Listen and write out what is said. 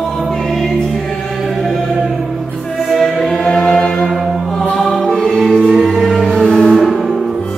Pitié de nous, Seigneur, en pitié de nous.